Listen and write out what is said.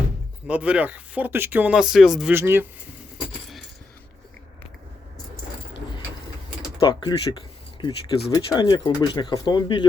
На дверях форточки у нас є здвижні. Так, ключики звичайні, як в обичних автомобілів.